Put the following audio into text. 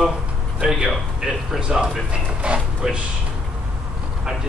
There you go. It prints out 50, which I did.